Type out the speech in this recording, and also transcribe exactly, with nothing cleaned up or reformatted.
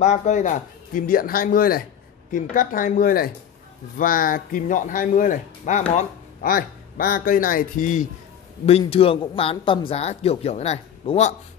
Ba cây là kìm điện hai mươi này, kìm cắt hai mươi này và kìm nhọn hai mươi này, ba món. Đây, ba cây này thì bình thường cũng bán tầm giá kiểu kiểu thế này, đúng không ạ?